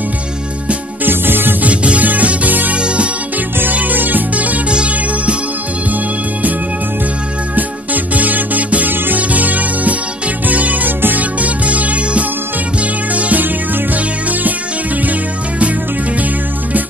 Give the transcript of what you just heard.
(no speech)